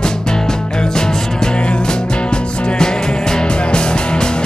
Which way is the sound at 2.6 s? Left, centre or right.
Left.